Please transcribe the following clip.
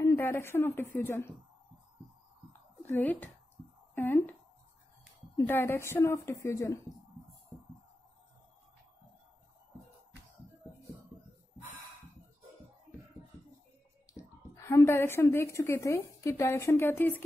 And direction of diffusion, rate and direction of diffusion. हम direction देख चुके थे कि डायरेक्शन क्या थी इसकी।